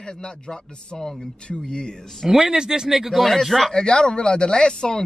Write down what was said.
Has not dropped a song in 2 years. When is this nigga gonna drop? If y'all don't realize, the last song